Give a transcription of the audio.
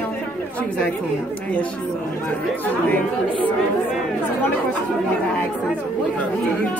She was excellent. Yes, she was. So one of the questions we want to ask is, what do you